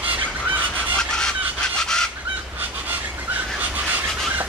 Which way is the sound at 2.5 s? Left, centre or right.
Right.